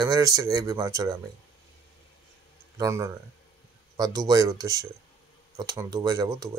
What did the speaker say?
এমিরেটসের এই বিমানে চড়ে আমি লন্ডনে বা দুবাইয়ের উদ্দেশ্যে প্রথমে দুবাই যাব। দুবাই।